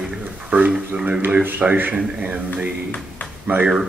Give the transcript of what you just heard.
Approve the new lift station and the mayor